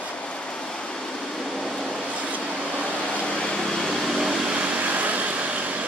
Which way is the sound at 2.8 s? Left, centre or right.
Left.